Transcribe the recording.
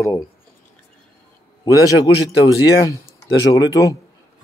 وده شاكوش التوزيع، ده شغلته.